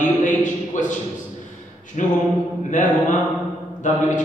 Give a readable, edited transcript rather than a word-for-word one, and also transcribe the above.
WH questions. شنو هم؟ ما هما WH؟